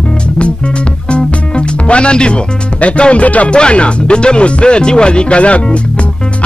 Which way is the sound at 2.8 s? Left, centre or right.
Left.